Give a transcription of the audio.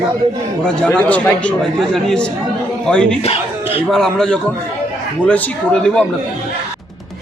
ওরা জানাচ্ছে, সবাইকে জানিয়েছি, হয়নি। এবার আমরা যখন বলেছি করে দেবো, আমরা করে দেবো।